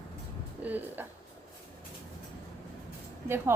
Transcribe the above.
เดี๋ยว